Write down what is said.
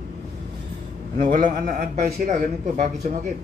Ano, walang advice sila, ganito, bakit sumakit?